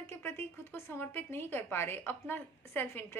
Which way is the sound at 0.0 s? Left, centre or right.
Left.